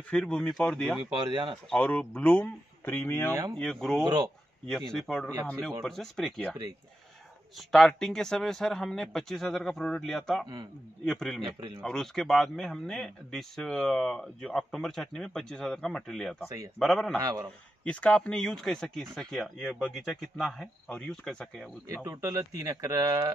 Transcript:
फिर भूमि पावर दिया। भूमि पावर दिया ना सर। और ब्लूम प्रीमियम, ये grow, FC powder का हमने ऊपर से स्प्रे किया। स्प्रे किया। स्टार्टिंग के समय सर हमने 25,000 का प्रोडक्ट लिया था अप्रैल में, और उसके बाद में हमने जो अक्टूबर छाटनी में 25,000 का मटेरियल लिया था। सही है, बराबर है ना? हाँ बराबर। इसका आपने यूज कैसा किया? ये बगीचा कितना है और यूज कैसा किया? ये टोटल 3 एकड़।